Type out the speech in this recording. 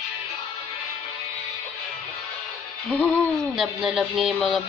Love na love niya yung mga